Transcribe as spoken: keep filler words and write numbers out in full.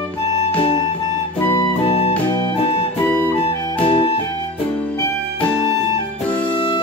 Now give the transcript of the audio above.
(no speech)